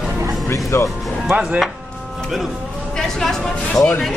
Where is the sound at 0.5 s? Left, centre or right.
Left.